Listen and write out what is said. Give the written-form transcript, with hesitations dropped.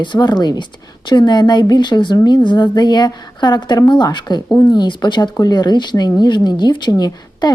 Сварливість. Чи не найбільших змін зазнає характер Мелашки. У ній спочатку ліричний, ніжній дівчині теж.